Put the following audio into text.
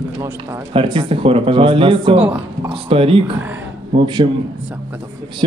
Может так. Артисты хора, пожалуйста, на Алеко, сцену. Старик. В общем, Все, готов. Все.